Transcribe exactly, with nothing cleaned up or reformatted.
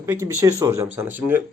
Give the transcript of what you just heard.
Peki bir şey soracağım sana. Şimdi.